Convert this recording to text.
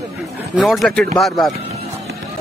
Not selected, बाहर बाहर।